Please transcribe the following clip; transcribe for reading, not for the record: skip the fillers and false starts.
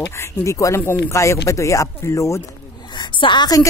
Hindi ko alam kung kaya ko pa ito i-upload. Sa akin.